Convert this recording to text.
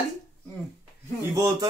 E voltando.